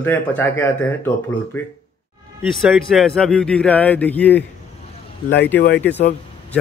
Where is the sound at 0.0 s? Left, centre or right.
Centre.